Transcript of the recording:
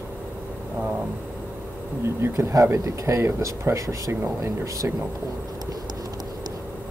You can have a decay of this pressure signal in your signal port.